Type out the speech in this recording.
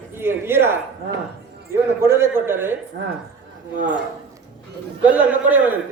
ಈ ವೀರ ಇವನು ಕೊಡದೆ ಕೊಟ್ಟರೆ ಕಲ್ಲನ್ನು ಕೊಡೆಯುವನಂತೆ.